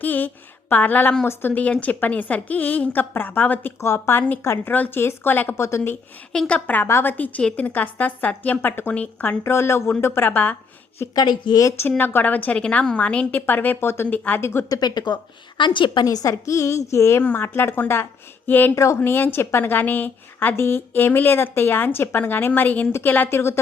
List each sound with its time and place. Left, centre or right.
0.0 s a woman's voice: left
3.8 s a woman's voice: left
4.7 s a woman's voice: left
6.3 s a woman's voice: centre
6.8 s a woman's voice: left
9.4 s a woman's voice: left
11.1 s a woman's voice: left
11.9 s a woman's voice: left
14.7 s a woman's voice: left
16.0 s a woman's voice: left
18.7 s a woman's voice: left